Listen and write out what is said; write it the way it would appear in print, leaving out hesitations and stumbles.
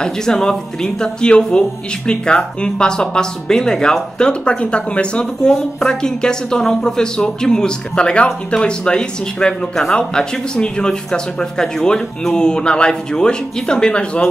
Às 19h30, que eu vou explicar um passo a passo bem legal, tanto para quem está começando como para quem quer se tornar um professor de música. Tá legal? Então é isso daí, se inscreve no canal, ativa o sininho de notificações para ficar de olho na live de hoje e também nas